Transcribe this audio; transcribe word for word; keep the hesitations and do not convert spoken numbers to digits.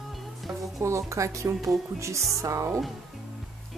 Eu vou colocar aqui um pouco de sal.